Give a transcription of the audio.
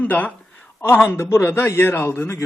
Da ahanda burada yer aldığını.